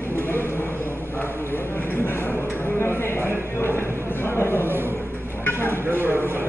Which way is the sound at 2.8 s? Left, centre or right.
Left.